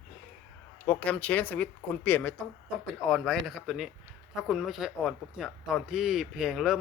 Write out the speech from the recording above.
โปรแกรม Change Switch คุณเปลี่ยนไหมต้องเป็น on ไว้นะครับตัวนี้ ถ้าคุณไม่ใช้ on ปุ๊บเนี่ยตอนที่เพลงเริ่ม